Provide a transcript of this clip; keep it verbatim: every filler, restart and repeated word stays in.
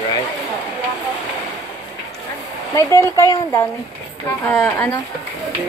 Right? May Dell kayong down. Ah, ano?